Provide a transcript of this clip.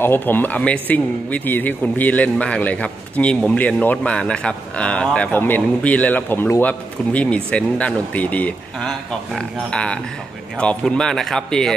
โอ้โหผม Amazing วิธีที่คุณพี่เล่นมากเลยครับ จริงๆผมเรียนโน้ตมานะครับแต่ผมเห็นคุณพี่เล่นแล้วผมรู้ว่าคุณพี่มี sense ด้านดนตรีดี ขอบคุณครับ ขอบคุณครับ ขอบคุณมากนะครับพี่